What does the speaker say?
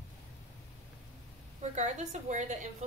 Regardless of where the